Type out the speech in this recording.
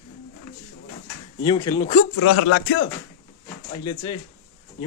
हिउँ खेल्नु खुब रहर लाग्थ्यो, अहिले चाहिँ।